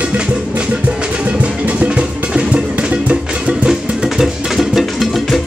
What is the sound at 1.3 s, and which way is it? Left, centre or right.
Music, right.